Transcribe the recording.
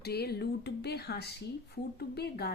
লুটবে হাসি, ফুটবে।